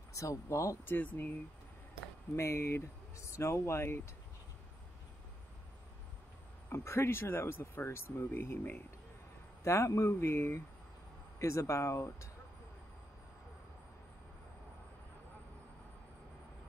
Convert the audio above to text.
So Walt Disney made Snow White. I'm pretty sure that was the first movie he made. That movie is about